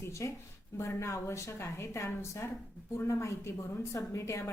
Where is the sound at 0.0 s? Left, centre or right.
Left.